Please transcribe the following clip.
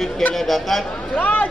केल्या जातात.